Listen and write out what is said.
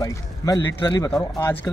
Bike. मैं literally बता रहा हूँ, आजकल।